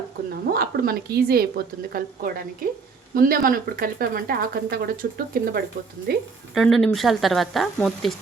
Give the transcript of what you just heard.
కలుపుకుందాము. అప్పుడు మనకి ఈజీ అయిపోతుంది కలుపుకోవడానికి. ముందే మనం ఇప్పుడు కలిపామంటే ఆకంతా కూడా చుట్టూ కింద పడిపోతుంది. 2 నిమిషాల తర్వాత మూత తీసి.